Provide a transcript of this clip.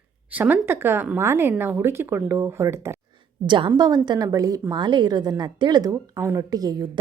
ಶಮಂತಕ ಮಾಲೆಯನ್ನು ಹುಡುಕಿಕೊಂಡು ಹೊರಡ್ತಾರೆ. ಜಾಂಬವಂತನ ಬಳಿ ಮಾಲೆ ಇರೋದನ್ನು ತಿಳಿದು ಅವನೊಟ್ಟಿಗೆ ಯುದ್ಧ.